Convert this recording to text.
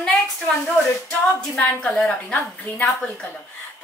Next வந்து ஒரு top demand colour அப்படின்னா green apple colour.